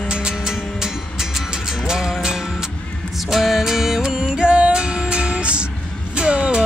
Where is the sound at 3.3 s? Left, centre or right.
Centre; by 6.6 s right.